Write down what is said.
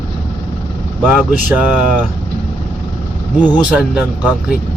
Bago siya buhusan ng concrete.